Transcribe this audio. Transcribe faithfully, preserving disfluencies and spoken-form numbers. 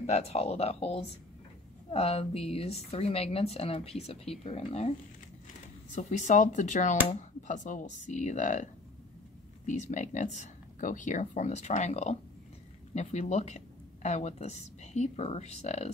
That's hollow, that holds uh, these three magnets and a piece of paper in there. So if we solve the journal puzzle, we'll see that these magnets go here and form this triangle. And if we look at what this paper says,